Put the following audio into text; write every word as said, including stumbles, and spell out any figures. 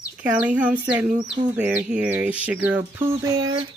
Cali Homesteading with Pooh Bear here. It's your girl Pooh Bear.